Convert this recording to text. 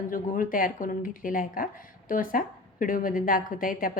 जो घोळ तयार करून घेतलेला आहे का तो असा व्हिडिओमध्ये दाखवत आहे. त्या.